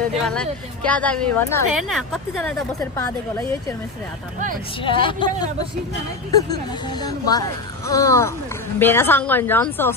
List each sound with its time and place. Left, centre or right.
0.2 s a woman's voice: centre
4.8 s a woman's voice: centre